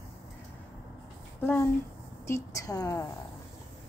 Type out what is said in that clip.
Plantita.